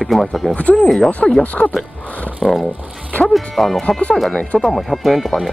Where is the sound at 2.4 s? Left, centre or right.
Centre.